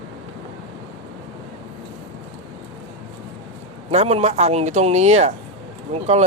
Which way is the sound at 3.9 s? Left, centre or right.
Right.